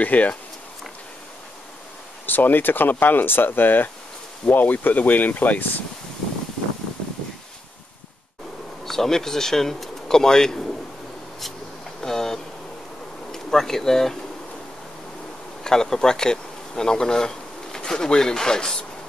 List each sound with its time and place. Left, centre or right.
0.0 s speech: left
2.2 s speech: left
8.8 s speech: centre
12.0 s a sound: centre
13.3 s speech: centre
15.6 s bee: centre